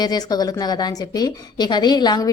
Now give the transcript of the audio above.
చేసుకోగలుగుతున్నా కదా అని చెప్పి. ఇక అది లాంగ్.